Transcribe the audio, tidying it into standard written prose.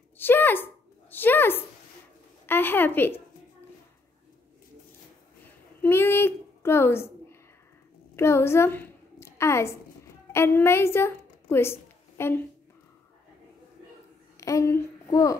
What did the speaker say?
Yes, yes, I have it. Millie closed her eyes and made a wish and.